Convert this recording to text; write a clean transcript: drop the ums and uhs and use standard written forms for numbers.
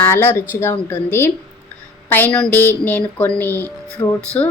చాలా రుచిగా ఉంటుంది. పైనుండి నేను కొన్ని ఫ్రూట్స్.